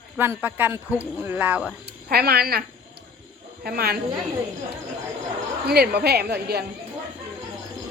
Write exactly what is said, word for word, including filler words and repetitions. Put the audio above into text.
วันประกันพรุ่งลาวอะ ไผมันน่ะ ไผมัน มึงเด่นบ่แพ้มันต่ออีเดือน